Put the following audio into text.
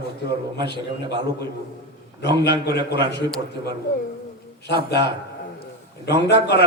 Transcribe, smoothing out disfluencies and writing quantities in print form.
পড়তে পারবো, মানুষের কেমনে ভালো করবো, ঢং ঢাং করে কোরআন শরীফ পড়তে পারবো। সাবধান, ঢং ঢাং করার।